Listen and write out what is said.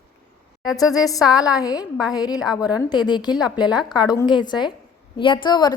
त्याचं जे साल आहे, बाहेरील आवरण, ते देखील आपल्याला काढून घ्यायचं आहे. याचं.